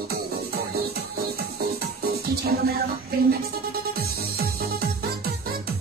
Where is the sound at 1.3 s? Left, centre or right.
Right.